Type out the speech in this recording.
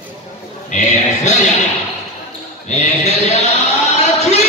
Estrella. Estrella.